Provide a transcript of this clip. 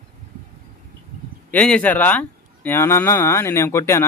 ఏం చేశారా? నేనన్నా నేనేం కొట్టానా?